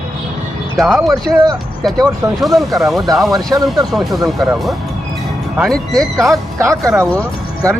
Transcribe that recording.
10 वर्ष त्याच्यावर संशोधन करावं, 10 वर्षानंतर संशोधन करावं. आणि ते का का करावं? कारण